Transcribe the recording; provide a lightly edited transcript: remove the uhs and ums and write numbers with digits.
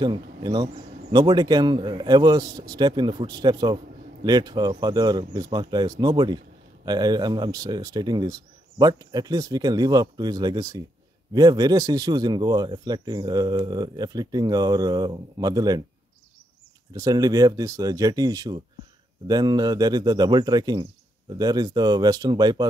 You know, nobody can ever step in the footsteps of late Father Bismark Dias. Nobody. I'm stating this. But at least we can live up to his legacy. We have various issues in Goa afflicting our motherland. Recently, we have this jetty issue. Then there is the double tracking. There is the western bypass.